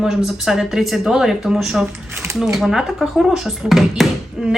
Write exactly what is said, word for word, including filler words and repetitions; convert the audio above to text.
Можемо записати тридцять доларів, тому що, ну, вона така хороша, слухай, і не.